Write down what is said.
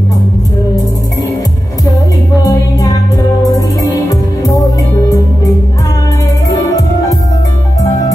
Chơi vơi ngàn lối, môi đường tình ai.